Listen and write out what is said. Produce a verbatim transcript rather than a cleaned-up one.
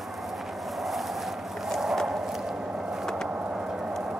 (no speech)